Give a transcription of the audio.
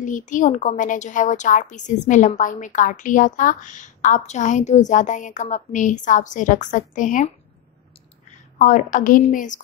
ली थी, उनको मैंने जो है वो 4 पीसेस में लंबाई में काट लिया था। आप चाहें तो ज़्यादा या कम अपने हिसाब से रख सकते हैं। और अगेन मैं इसको